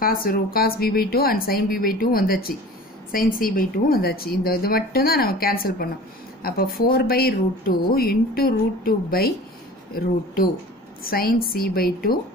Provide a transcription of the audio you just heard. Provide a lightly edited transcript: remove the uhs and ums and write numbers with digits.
Cos B by 2 and sin B by 2 வந்தாச்சு, sin C by 2 வந்தாச்சு. இந்த இது மட்டும் தான் நம்ம கேன்சல் பண்ணோம். அப்போ 4 by root 2 into root 2 by root 2 sin C by 2.